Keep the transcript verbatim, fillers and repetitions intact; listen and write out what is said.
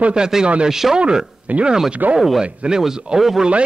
Put that thing on their shoulder, and you know how much gold weighs, and it was overlaid.